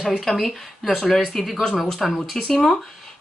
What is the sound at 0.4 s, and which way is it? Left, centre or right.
A woman's voice, centre.